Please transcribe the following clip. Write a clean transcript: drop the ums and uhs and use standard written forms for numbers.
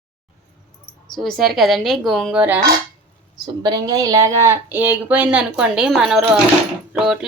చూశారు కదండి, గోంగూర శుభ్రంగా ఇలాగా ఏగిపోయింది అనుకోండి, మనం రోట్లో.